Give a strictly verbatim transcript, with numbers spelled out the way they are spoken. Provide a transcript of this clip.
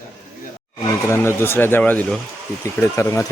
मित्रांनो, दुसऱ्या देवळात दिलो ती तिकडे तरंगा.